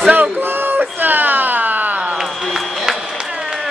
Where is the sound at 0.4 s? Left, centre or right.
Right.